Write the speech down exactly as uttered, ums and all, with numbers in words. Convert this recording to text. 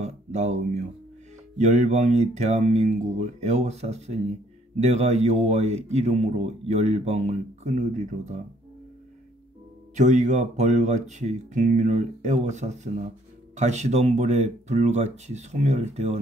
나으며 열방이 대한민국을 에워쌌으니 내가 여호와의 이름으로 열방을 끊으리로다. 저희가 벌같이 국민을 에워쌌으나 가시덤불에 불같이 소멸되었.